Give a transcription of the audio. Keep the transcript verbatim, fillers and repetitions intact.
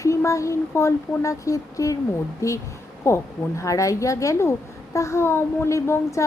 সীমাহীন কল্পনাক্ষেত্রের মধ্যে কখন হারাইয়া গেল তাহা অমল এবং।